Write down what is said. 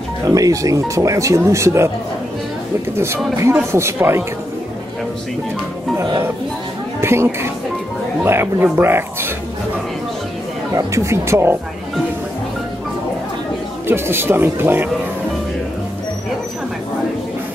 Amazing Tillandsia lucida. Look at this beautiful spike. Pink lavender bracts, about 2 feet tall. Just a stunning plant.